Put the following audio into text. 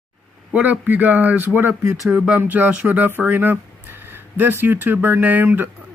What up, you guys? What up, YouTube? I'm Joshua Duffarina. This YouTuber named